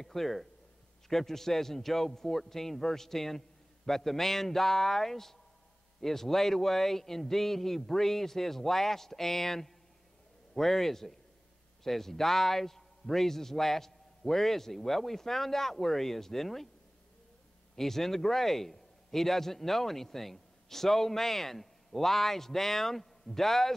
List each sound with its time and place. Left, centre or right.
0.0 s a man's voice: centre
17.7 s a man's voice: centre